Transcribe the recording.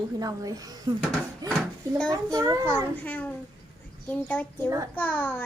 พี่น้องเลย กิน โตจิ๋วของเฮา กินโตจิ๋วก่อ